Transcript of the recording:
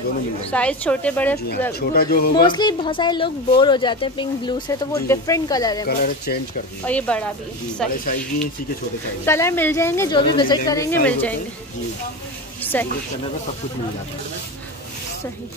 दोनों मिल जाएंगे। साइज छोटे बड़े, छोटा जो होगा। मोस्टली बहुत सारे लोग बोर हो जाते हैं पिंक ब्लू से, तो वो डिफरेंट कलर है, कलर चेंज कर दिए। और ये बड़ा भी है, बड़े साइज भी है, इसी के छोटे साइज। कलर मिल जाएंगे, जो भी विजिट करेंगे मिल जाएंगे। सही। करने का सब कुछ मिल जाता है। सही।